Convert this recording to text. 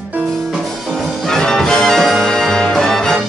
(no speech)